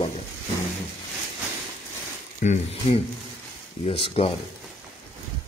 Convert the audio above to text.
Again. Yes, God.